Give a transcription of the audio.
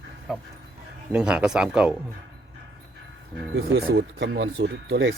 ครับ 15กับ39 คือสูตรคำนวณสูตรตัวเลข